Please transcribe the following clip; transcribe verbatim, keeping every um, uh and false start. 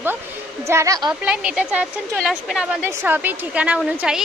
যারা অফলাইন নিতে চাচ্ছেন, চলে আসবেন আমাদের শপে ঠিকানা অনুযায়ী।